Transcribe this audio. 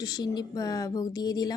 সিন্নি ভোগ দিয়ে দিলাম।